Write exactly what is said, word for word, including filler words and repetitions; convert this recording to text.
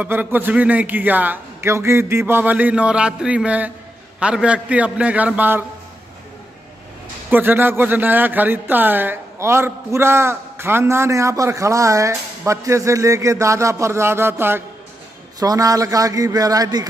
पर कुछ भी नहीं किया, क्योंकि दीपावली नवरात्रि में हर व्यक्ति अपने घर पर कुछ ना कुछ नया खरीदता है और पूरा खानदान यहाँ पर खड़ा है, बच्चे से लेके दादा परदादा तक। सोनालिका की वैरायटी।